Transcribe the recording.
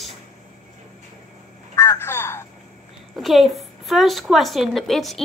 Okay, first question. It's